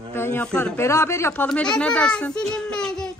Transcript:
Ben yaparım. Beraber yapalım Elif, ne dersin? Silinmeyecek.